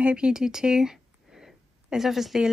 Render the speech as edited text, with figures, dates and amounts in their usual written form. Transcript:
I hope you do too. There's obviously a